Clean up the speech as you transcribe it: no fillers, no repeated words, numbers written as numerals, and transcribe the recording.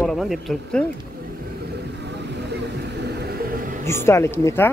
Boraman deb turibdi. 100 talik metan.